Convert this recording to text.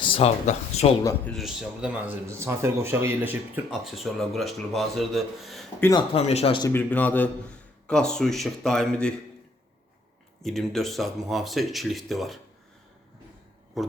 Sağda, solda, üzr istəyirəm. Burada mənzilimizin sanitar qovşağı yerləşir. Bütün aksesuarlar quraşdırılıb hazırdır. Bina tam yaşayışlı bir binadır. Qaz, su, işıq daimidir. 24 saat mühafizə, 2 lifti var.